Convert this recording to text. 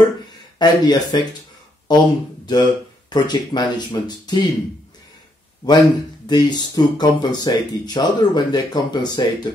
And the effect on the project management team. When these two compensate each other, when they compensate the